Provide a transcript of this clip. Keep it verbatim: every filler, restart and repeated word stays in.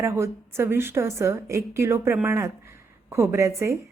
आहोत चविष्ट असं एक किलो प्रमाणात खोबऱ्याचे.